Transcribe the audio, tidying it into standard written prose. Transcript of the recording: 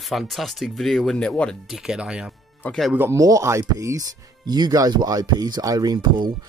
Fantastic video, isn't it? What a dickhead I am. Okay, we've got more IPs. You guys were IPs, Irene Poole.